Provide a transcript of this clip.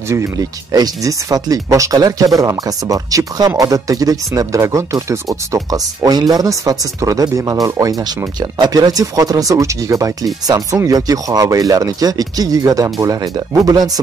Dyuymlik, HD sifatli, boshqalar kabi ramkasi bor. Chip ham odatdagidek Snapdragon 439. O'yinlarni sifatsiz turida bemalol o'ynash mumkin. Operativ xotirasi 3 gigabaytli, Samsung yoki Huawei'larniki 2 gigadan bo'lar edi. Bu bilan.